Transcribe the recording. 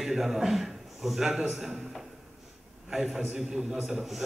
که در قدرت هستن، حیف از این که اینا سر قدرت.